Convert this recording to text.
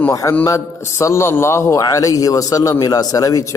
ముహమ్మద్ సల్లల్లాహు అలైహి వసల్లం ఇలా సెలవిచ్చారు.